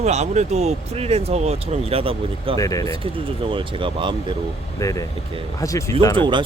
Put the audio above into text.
아무래도 프리랜서처럼 일하다 보니까 네네네. 뭐 스케줄 조정을 제가 마음대로 네네. 이렇게 하실 수 있다는. 유동적으로 할.